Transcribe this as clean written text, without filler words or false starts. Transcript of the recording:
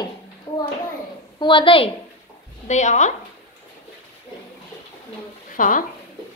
Who are they? Who are they? They are? Far.